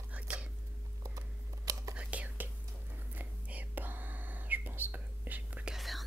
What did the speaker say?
Ok. Ok. Et ben, je pense que j'ai plus qu'à faire un